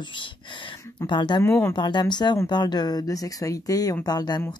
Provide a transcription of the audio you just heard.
On parle d'amour, on parle d'âme sœur, on parle de sexualité, on parle d'amour.